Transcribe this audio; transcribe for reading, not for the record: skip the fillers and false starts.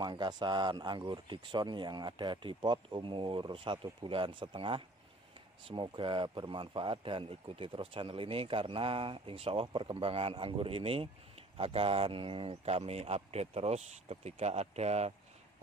Pemangkasan anggur Dickson yang ada di pot umur 1,5 bulan. Semoga bermanfaat dan ikuti terus channel ini karena insya Allah perkembangan anggur ini akan kami update terus ketika ada.